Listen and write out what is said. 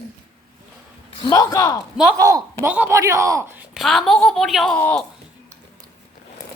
먹어! 먹어! 먹어버려! 다 먹어버려!